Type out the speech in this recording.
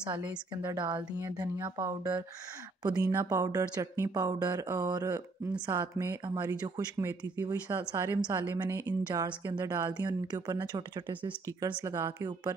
मसाले इसके अंदर डाल दिए हैं, धनिया पाउडर, पुदीना पाउडर, चटनी पाउडर और साथ में हमारी जो खुश्क मेथी थी वही सारे मसाले मैंने इन जार्स के अंदर डाल दिए और इनके ऊपर ना छोटे छोटे से स्टिकर्स लगा के ऊपर।